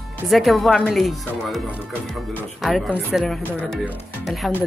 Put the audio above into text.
ازيك يا بابا، عامل إيه؟ السلام عليكم ورحمة الله وبركاته. الحمد لله وشكرا. عليكم السلام ورحمة الله وبركاته. الحمد.